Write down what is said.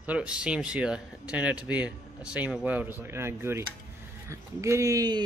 Thought it was seam sealer. It turned out to be a seam of weld. I was like, ah, goody. Goody!